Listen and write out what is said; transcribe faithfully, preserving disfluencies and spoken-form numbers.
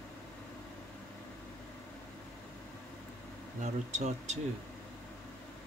Naruto two.